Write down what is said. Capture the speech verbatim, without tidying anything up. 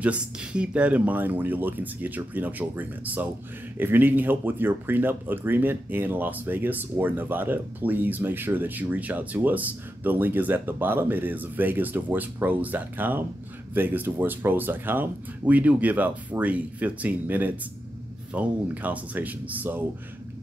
Just keep that in mind when you're looking to get your prenuptial agreement. So if you're needing help with your prenup agreement in Las Vegas or Nevada, please make sure that you reach out to us. The link is at the bottom. It is vegas divorce pros dot com, vegas divorce pros dot com. We do give out free fifteen minute phone consultations. So